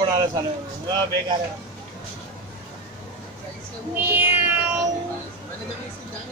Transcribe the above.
बना रहे साले, बेकार है।